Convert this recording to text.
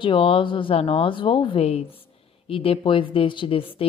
Misericordiosos a nós volveis. E depois deste desterro,